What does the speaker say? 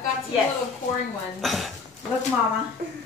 Got two little corn ones. Look, Mama.